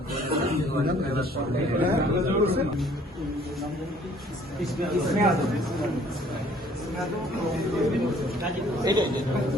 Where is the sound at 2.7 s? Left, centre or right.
Centre.